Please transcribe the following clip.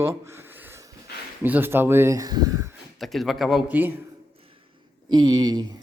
Mi zostały takie dwa kawałki i